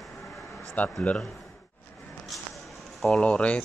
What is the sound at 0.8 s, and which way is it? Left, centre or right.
Speech, centre.